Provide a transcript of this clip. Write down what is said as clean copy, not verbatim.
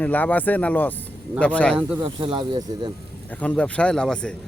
লাভ আছে না লস? না ভাই, এখন তো ব্যবসা লাভই আছে দেন। এখন ব্যবসায় লাভ আছে।